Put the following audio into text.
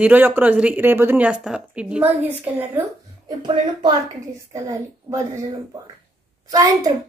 ఈరోజు ఒక్కరోజు, రేపొద్దున చేస్తా ఇడ్లీ. సినిమాకి తీసుకెళ్లారు, ఇప్పుడు నేను పార్క్ తీసుకెళ్ళాలి, భద్రాచలం పార్క్ సాయంత్రం.